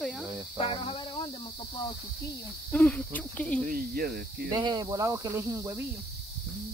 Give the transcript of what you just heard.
Para no saber dónde hemos topado chuquillo. Chuquillo. Sí, Deje volado que le un huevillo.